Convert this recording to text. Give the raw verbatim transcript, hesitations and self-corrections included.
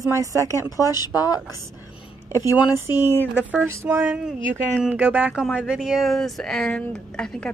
My second plush box. If you want to see the first one, you can go back on my videos, and I think I